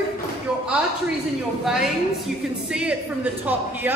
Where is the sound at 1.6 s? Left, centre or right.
Centre.